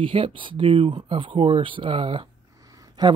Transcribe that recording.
Hips do, of course, have